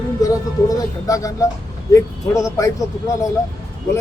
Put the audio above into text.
जरासा थोडासा एक खड्डा काढला, एक थोडासा पाईपचा तुकडा लावला. मला.